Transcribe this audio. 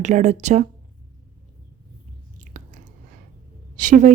మాట్లాడొచ్చా? శివయ్య.